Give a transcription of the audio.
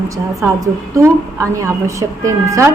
साजूक तूप आणि आवश्यकतेनुसार.